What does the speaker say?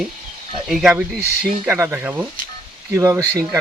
এই গাভীটি শিং কাটা দেখাবো, কিভাবে শিং।